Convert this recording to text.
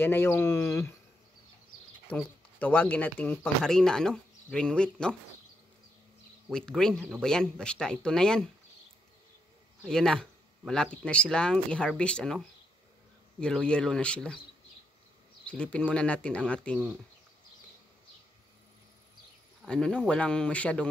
Yan na yung itong tawagin nating pangharina, ano? Green wheat, no? Wheat green, ano ba yan? Basta ito na yan. Ayan na. Malapit na silang i-harvest, ano? Yellow-yellow na sila. Silipin muna natin ang ating ano, no? Walang masyadong